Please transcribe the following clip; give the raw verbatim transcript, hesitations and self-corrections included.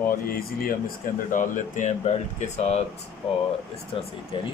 और ये इजीली हम इसके अंदर डाल लेते हैं बेल्ट के साथ और इस तरह से कैरी।